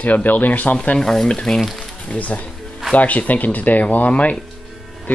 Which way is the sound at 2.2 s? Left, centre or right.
Left.